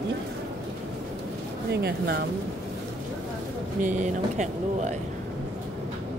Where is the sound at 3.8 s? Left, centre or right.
Right.